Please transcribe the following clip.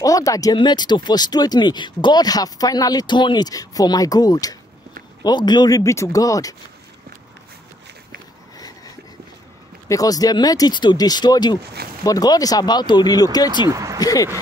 All that they meant to frustrate me, God have finally turned it for my good. Oh, glory be to God. Because they meant it to destroy you, but God is about to relocate you.